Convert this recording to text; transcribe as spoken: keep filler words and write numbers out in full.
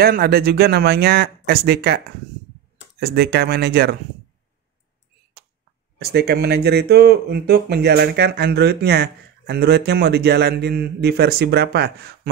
Ada juga namanya S D K, S D K Manager. S D K Manager itu untuk menjalankan Androidnya. Androidnya mau dijalanin di versi berapa?